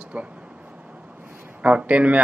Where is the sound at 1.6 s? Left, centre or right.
Right.